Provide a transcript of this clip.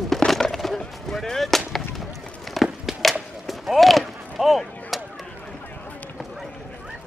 Hold! Hold!